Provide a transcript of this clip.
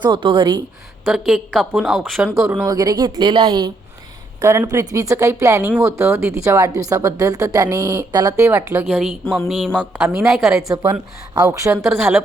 होतो घरी, तर केक कापून औक्षण करून वगैरे घेतलेलं आहे. कारण पृथ्वीचं काही प्लॅनिंग होतं दीदीच्या वाढदिवसाबद्दल, तर त्याला ते वाटलं की घरी मम्मी मग आम्ही नाही करायचं, पण औक्षण तर झालं.